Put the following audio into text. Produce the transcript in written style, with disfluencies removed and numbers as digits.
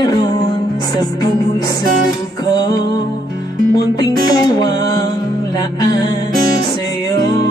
Meron sa puso ko, munting kawang laan sa'yo.